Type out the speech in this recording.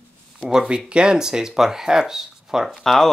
What we can say is perhaps for our